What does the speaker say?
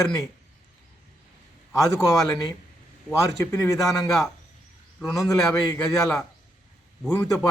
ఆదుకోవాలని వారు చెప్పిన విధానంగా 250 గజాల భూమితో.